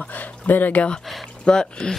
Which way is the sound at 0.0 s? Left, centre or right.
Left.